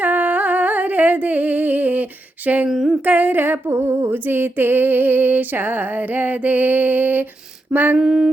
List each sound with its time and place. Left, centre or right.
0.0 s humming: right
2.6 s a sound: centre
3.1 s music: right
3.7 s music: right
7.9 s mantra: centre